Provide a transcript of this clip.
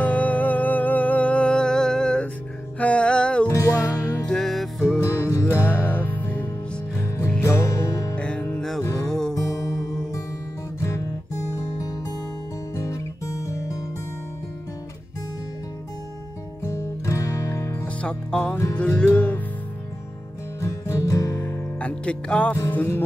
How wonderful life is when you're in the world. I sat on the roof and kick off the